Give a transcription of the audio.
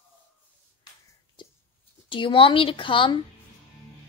Do you want me to come?